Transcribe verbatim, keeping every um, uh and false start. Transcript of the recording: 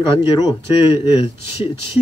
관계로 제 치, 치.